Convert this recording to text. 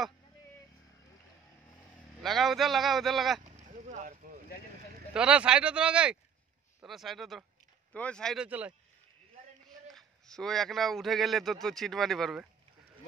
লাগা উধর, লাগা উধর, লাগা। তোরা সাইডে তোরা গাই, তোরা সাইডে তোরা, তুই সাইডে চলে। সো একনা উঠে গেলে তো চিট মানি পারবে।